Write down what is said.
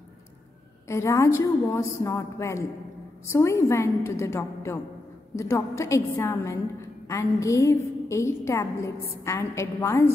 Raju was not well, so he went to the doctor. The doctor examined and gave 8 tablets and advised.